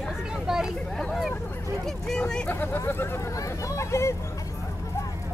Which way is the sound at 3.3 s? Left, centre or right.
Left.